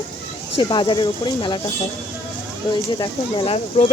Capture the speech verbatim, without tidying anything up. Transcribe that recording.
সে বাজারের ওপরেই মেলাটা হয়। তো এই যে দেখো মেলার প্রবেশ।